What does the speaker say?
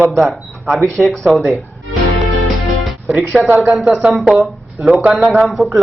जबाबदार, अभिषेक सौदे. रिक्षा चालकांचा संप, लोकांना घाम फुटला.